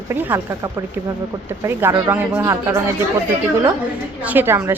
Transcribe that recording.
পারি, হালকা কাপড়ে কীভাবে করতে পারি, গাঢ় রং এবং হালকা রঙের যে পদ্ধতিগুলো সেটা আমরা।